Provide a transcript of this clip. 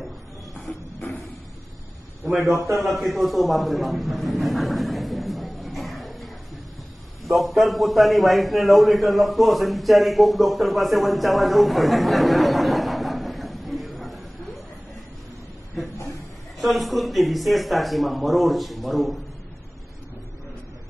એમાં ડોક્ટર લખે તો બાપરે બાપ. ડોક્ટર પોતાની વાઈફને લવ લેટર લખતો હશે, બિચારી કોક ડોક્ટર પાસે વંચાવા જવું પડે. સંસ્કૃતની વિશેષતા છે, એમાં મરોડ છે, મરોડ.